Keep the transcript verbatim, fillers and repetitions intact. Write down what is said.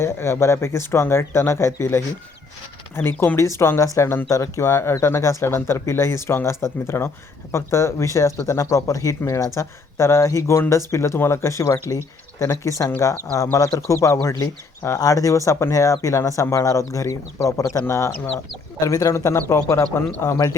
बऱ्यापैकी स्ट्रॉंग आहेत, टणक आहेत पिलंही. आणि कोंबडी स्ट्रॉंग असल्यानंतर किंवा टणक असल्यानंतर पिलंही स्ट्रॉंग असतात मित्रांनो. फक्त विषय असतो त्यांना प्रॉपर हीट मिळण्याचा. तर ही गोंडस पिल्लं तुम्हाला कशी वाटली ते नक्की सांगा. मला तर खूप आवडली. आठ दिवस आपण ह्या पिलांना सांभाळणार आहोत घरी प्रॉपर त्यांना. तर मित्रांनो, त्यांना प्रॉपर आपण मल्टी.